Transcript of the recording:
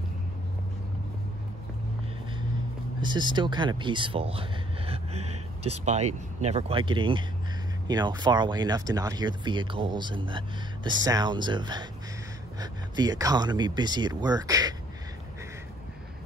This is still kind of peaceful, despite never quite getting, you know, far away enough to not hear the vehicles and the sounds of the economy busy at work.